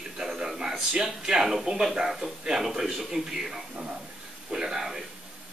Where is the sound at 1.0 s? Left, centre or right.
Centre.